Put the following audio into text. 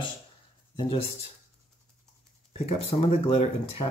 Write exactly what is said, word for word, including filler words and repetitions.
And just pick up some of the glitter and tap.